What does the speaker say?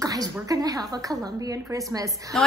Guys, we're gonna have a Colombian Christmas. No,